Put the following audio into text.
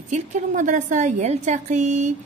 تلك المدرسة يلتقي.